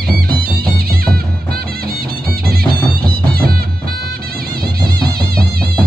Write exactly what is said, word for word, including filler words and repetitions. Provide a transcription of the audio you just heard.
(no speech)